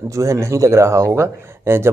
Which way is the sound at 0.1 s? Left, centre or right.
Right.